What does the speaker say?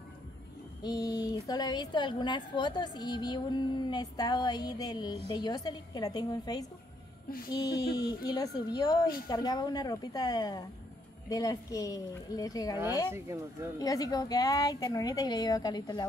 Y solo he visto algunas fotos y vi un estado ahí de Jocelyn, que la tengo en Facebook. Y lo subió y cargaba una ropita de las que les regalé. Ah, sí, que nos dio. Y yo así como que, ay, ternurita, y le digo a Carlito, la